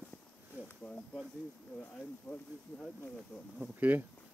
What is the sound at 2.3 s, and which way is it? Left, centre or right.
Speech, centre.